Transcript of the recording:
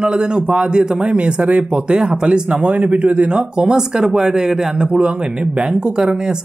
දෙන උපාධිය තමයි මේ සැරේ පොතේ 49 වෙනි පිටුවේ තියෙනවා. කොමර්ස් කරපු අයට ඒකට යන්න පුළුවන් වෙන්නේ බැංකුකරණය.